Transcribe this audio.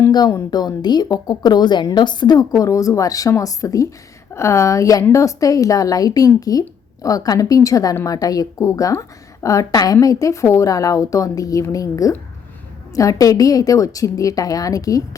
ఉంటుంది. ఒక్కొక్క రోజు ఎండ వస్తుంది, ఒక్కో రోజు వర్షం వస్తుంది. ఎండ వస్తే ఇలా లైటింగ్కి కనిపించదు అనమాట ఎక్కువగా. టైం అయితే 4 అలా అవుతోంది ఈవినింగ్. టెడ్డీ అయితే వచ్చింది టయానికి.